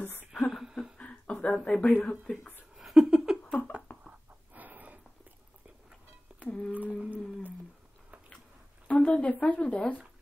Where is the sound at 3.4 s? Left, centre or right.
Left.